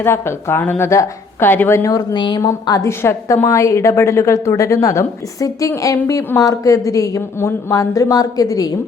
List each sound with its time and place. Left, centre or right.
0.0 s a woman's voice: left
0.9 s a woman's voice: left
1.5 s a woman's voice: left
1.8 s a woman's voice: left
2.1 s a woman's voice: left
2.8 s a woman's voice: left